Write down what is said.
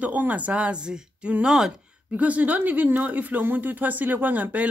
Ongazazi, do not, because you don't even know if lo muntu uthwasile kwangempela.